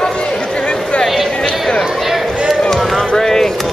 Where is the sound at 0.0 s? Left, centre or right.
Left.